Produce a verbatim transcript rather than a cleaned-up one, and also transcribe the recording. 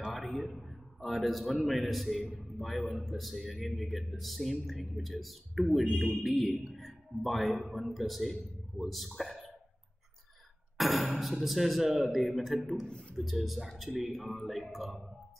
R here. R is one minus A by one plus A. Again we get the same thing, which is two into D A by one plus A whole square. So this is uh, the method two, which is actually uh, like uh,